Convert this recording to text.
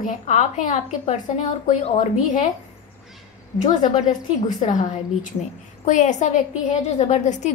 हैं, आप हैं, आपके पर्सन है और कोई और भी है जो ज़बरदस्ती घुस रहा है बीच में। कोई ऐसा व्यक्ति है जो ज़बरदस्ती।